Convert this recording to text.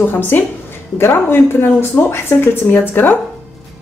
50 غرام، ويمكننا نوصلوا حتى ل 300 غرام.